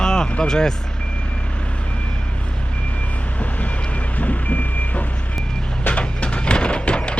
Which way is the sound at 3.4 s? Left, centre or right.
Left.